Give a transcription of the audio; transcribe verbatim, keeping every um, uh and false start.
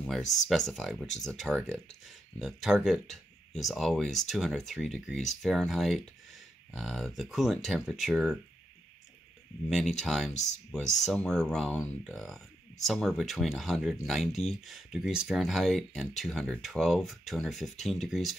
Where it's specified, which is a target. And the target is always two hundred three degrees Fahrenheit. Uh, the coolant temperature many times was somewhere around, uh, somewhere between a hundred ninety degrees Fahrenheit and two hundred twelve, two hundred fifteen degrees.